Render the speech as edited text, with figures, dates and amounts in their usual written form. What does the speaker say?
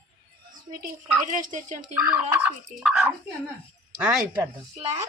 Sweety, fried rice తెచ్చాను, తిందురా Sweety. ఇప్పేద్దాం. Class.